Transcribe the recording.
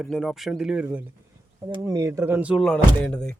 പറ്റുന്ന ഒരു ഓപ്ഷൻ ഇതിൽ വരുന്നുണ്ട്. അത് നമ്മൾ മീറ്റർ കൺസോളിലാണ് എന്ത് ചെയ്യേണ്ടത്?